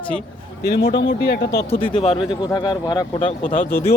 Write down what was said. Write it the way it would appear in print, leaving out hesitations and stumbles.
তিনি মোটামুটি একটা তথ্য দিতে পারবে যে কোথাকার ভাড়া কোথাও, যদিও।